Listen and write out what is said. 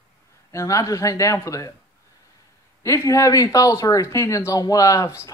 And I just ain't down for that. If you have any thoughts or opinions on what I've